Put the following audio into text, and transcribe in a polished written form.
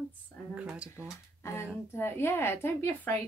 Incredible. And yeah, don't be afraid.